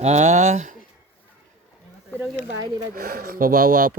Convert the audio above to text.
Ah, Pero yung bahay nila doon sa bundok. Kawawa po.